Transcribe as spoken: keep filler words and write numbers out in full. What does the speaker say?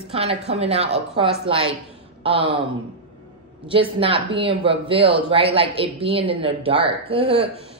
Kind of coming out across like um just not being revealed, right? Like it being in the dark.